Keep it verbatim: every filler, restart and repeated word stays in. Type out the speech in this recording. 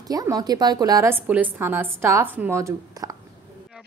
किया। मौके पर कोलारस पुलिस थाना स्टाफ मौजूद था।